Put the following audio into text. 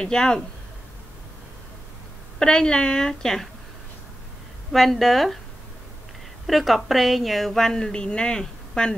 យោជន៍ប្រេងឡាចា Lavender ឬក៏ប្រេង Vanilla។